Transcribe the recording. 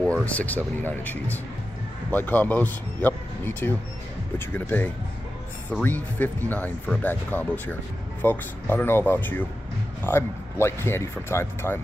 Or $6.79 at Sheetz. Like combos? Yep, me too. But you're gonna pay $3.59 for a bag of combos here. Folks, I don't know about you. I like candy from time to time.